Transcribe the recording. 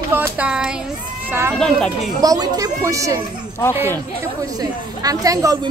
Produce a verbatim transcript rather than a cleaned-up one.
Four times, sir. I don't interview you. But we keep pushing. Okay. Keep pushing. And thank God we.